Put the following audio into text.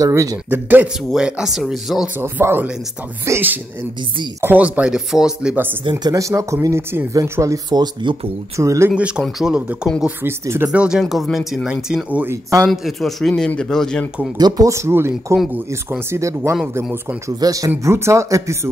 The region. The deaths were as a result of violence, starvation, and disease caused by the forced labor system. The international community eventually forced Leopold to relinquish control of the Congo Free State to the Belgian government in 1908, and it was renamed the Belgian Congo. Leopold's rule in Congo is considered one of the most controversial and brutal episodes.